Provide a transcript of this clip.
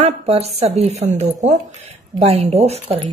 पर सभी फंदों को बाइंड ऑफ कर।